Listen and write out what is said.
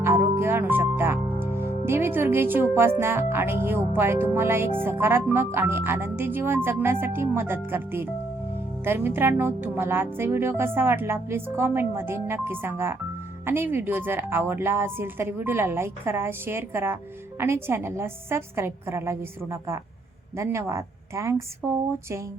आरोग्य आणू शकता. देवी दुर्गेची उपासना आणि हे उपाय तुम्हाला एक सकारात्मक आणि आनंदी जीवन जगण्यासाठी मदत करतील. तर मित्रांनो, तुम्हाला आजचा व्हिडिओ कसा वाटला प्लीज कॉमेंटमध्ये नक्की सांगा आणि व्हिडिओ जर आवडला असेल तर व्हिडिओला लाईक करा, शेअर करा आणि चॅनलला सबस्क्राईब करायला विसरू नका. धन्यवाद. Thanks for watching.